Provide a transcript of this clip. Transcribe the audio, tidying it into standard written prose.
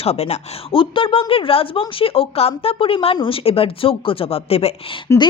হবে না। উত্তরবঙ্গের রাজবংশী ও কামতাপুরী মানুষ এবার যোগ্য জবাব দেবে।